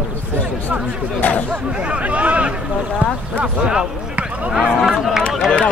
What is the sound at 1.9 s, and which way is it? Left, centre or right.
Speech, right.